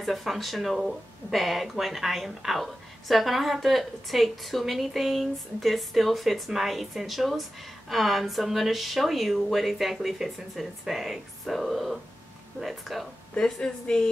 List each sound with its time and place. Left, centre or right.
0.0 s speech: centre
13.4 s a woman's voice: centre